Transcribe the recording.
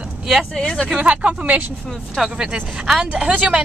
Yes, it is. Okay, we've had confirmation from the photographer it is. And who's your